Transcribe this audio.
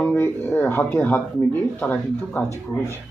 সঙ্গে হাতে হাত মিলিয়ে তারা কিন্তু কাজ করেছে।